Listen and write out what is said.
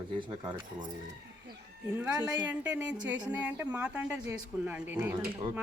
చేసిన కార్యక్రమాలు ఇన్వాల్వ్ అయ్యి అంటే నేను చేసినాయి అంటే మా తండ్రికి చేసుకున్నా అండి నేను.